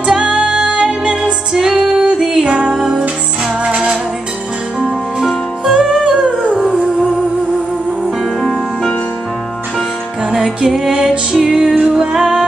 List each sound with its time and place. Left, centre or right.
0.0 s music: right
3.6 s music: right
5.7 s music: centre
6.6 s music: centre
8.4 s music: centre
10.3 s music: centre